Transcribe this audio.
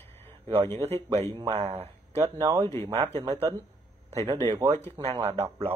Rồi những cái thiết bị mà kết nối remap trên máy tính thì nó đều có cái chức năng là đọc lỗ.